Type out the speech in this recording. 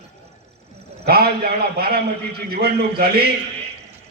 काल ज्यावेळा बारामतीची निवडणूक झाली.